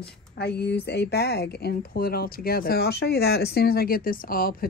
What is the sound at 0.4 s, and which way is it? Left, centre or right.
Speech, left.